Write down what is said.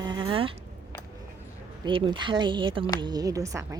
ริมทะเลตรงนี้ดูสระว่าย